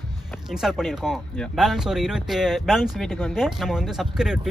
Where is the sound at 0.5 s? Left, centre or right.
Centre.